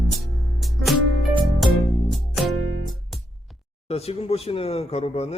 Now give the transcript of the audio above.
자, 지금 보시는 가로바는